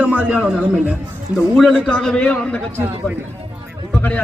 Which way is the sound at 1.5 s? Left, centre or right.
Centre.